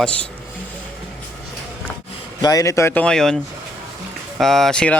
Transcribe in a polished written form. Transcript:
Gaya nito, ito ngayon, sira.